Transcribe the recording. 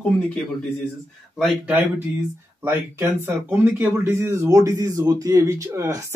Communicable diseases like diabetes, like cancer. Communicable disease वो disease होती है विच।